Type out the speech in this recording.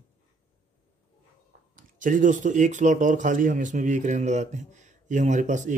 चलिए दोस्तों, एक स्लॉट और खाली, हम इसमें भी एक रैम लगाते हैं। ये हमारे पास एक।